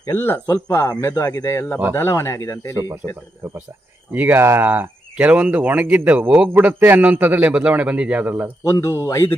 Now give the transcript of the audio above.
ಎಲ್ಲ ಸ್ವಲ್ಪ ಮೆದು ಆಗಿದೆ, ಎಲ್ಲ ಬದಲಾವಣೆ ಆಗಿದೆ ಅಂತ ಹೇಳಿ. Super super super sir. ಈಗ ಕೆಲವೊಂದು ಒಣಗಿದ್ದ ಹೋಗ್ಬಿಡುತ್ತೆ ಅನ್ನೋಂಥದ್ರಲ್ಲಿ ಬದಲಾವಣೆ ಬಂದಿದೆಯಾ ಅದ್ರಲ್ಲ? ಒಂದು 5.